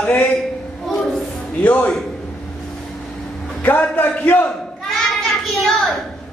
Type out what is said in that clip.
הרי יוי. קטקיון. קטקיון.